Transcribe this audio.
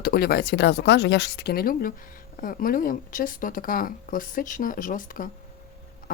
Олівець, відразу кажу, я щось таке не люблю. Малюємо чисто така класична, жорстка.